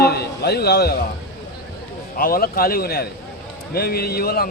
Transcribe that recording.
Live కాదు కదా, ఆ వల్ల ఖాళీగా ఉన్నది. మేము ఈ వల్ల.